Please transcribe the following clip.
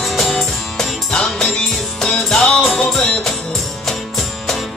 N-am venit să dau poveță.